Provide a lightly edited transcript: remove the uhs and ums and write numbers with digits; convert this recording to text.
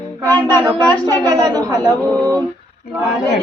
ಕಂಡನು ಕಷ್ಟಗಳನ್ನು ಹಲವು.